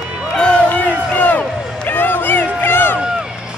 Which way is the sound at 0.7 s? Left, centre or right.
Left.